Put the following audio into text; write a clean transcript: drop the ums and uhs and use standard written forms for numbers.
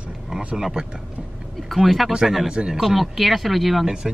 Vamos a hacer una apuesta. Con esa cosa, Enséñale, enséñale, enséñale. como quiera se lo llevan.